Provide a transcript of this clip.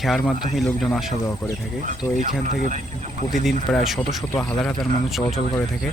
খেয়ার মাধ্যমে লোকজন আসা যাওয়া করে থাকে। তো এইখান থেকে প্রতিদিন প্রায় শত শত হাজার হাজার মানুষ চলাচল করে থাকে।